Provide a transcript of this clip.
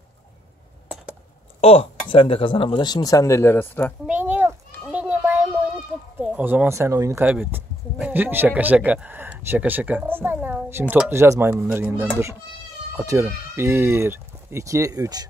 Oh, sen de kazanamadın. Şimdi sen de Lara sıra. Benim maymun gitti. O zaman sen oyunu kaybettin. Şaka şaka. Şaka şaka. Şimdi toplayacağız maymunları yeniden. Dur. Atıyorum. 1, 2, 3.